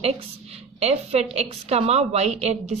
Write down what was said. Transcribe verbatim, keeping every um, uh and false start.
X, f at x comma y at this.